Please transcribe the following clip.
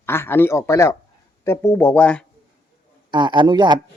อ่ะ อันนี้ออกไปแล้ว แต่ปู่บอกว่าอนุญาต